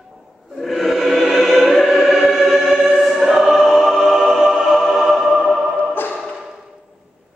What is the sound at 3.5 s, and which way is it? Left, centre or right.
Music, centre.